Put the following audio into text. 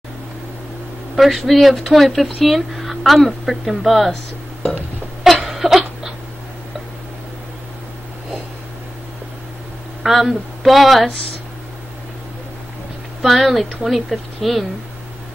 First video of 2015. I'm a freaking boss. I'm the boss. Finally, 2015.